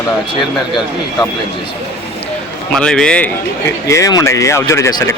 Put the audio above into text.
మన చైర్మన్ గారికి కంప్లైంట్ చేశాం. మళ్ళీ ఇవి ఏమేమి ఉన్నాయి అబ్జర్వ్ చేస్తారు?